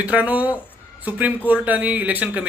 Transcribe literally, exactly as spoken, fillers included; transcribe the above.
मित्रांनो, supreme court आणि election commission.